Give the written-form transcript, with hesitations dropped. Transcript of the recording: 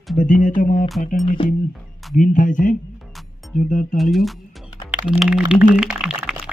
બધી મેચોમાં પાટણની ટીમ વિન થાય છે. જોરદાર તાળીઓ. અને બીજું એક.